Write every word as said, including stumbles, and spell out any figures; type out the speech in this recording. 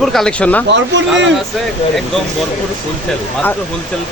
Collection না? Colour আছে একদম ভরপুর, হোলসেল, মাত্র হোলসেল।